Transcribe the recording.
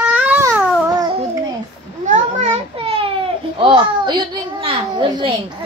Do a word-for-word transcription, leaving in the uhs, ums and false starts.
Goodness. No, my face. Oh, oh, you drink na. You drink.